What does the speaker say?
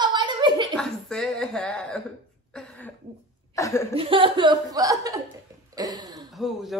Wait a minute. I said half. The fuck? Who's your